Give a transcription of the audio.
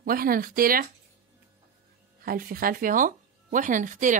وإحنا نخترع خلفي خلفي اهو، وإحنا نخترع.